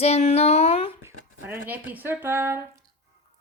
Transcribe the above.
Ze mną. Lepiej super.